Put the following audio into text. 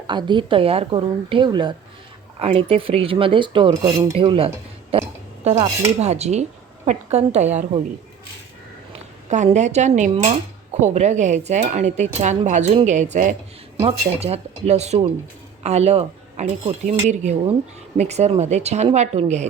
आधी तयार करून ठेवलं आणि ते फ्रीजमध्ये स्टोअर करून ठेवलं तर आपली भाजी पटकन तयार होईल. कांद्याच्या निम्मं खोबरं घ्यायचं आहे आणि ते छान भाजून घ्यायचं आहे. मग त्याच्यात लसूण, आलं आणि कोथिंबीर घेऊन मिक्सरमध्ये छान वाटून घ्यायचं.